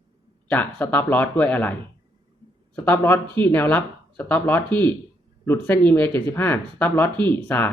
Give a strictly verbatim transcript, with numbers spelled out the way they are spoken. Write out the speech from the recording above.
จะ stop loss ด้วยอะไร stop loss ที่แนวรับ stop loss ที่หลุดเส้น EMA เจ็ดสิบห้า stop loss ที่ S A.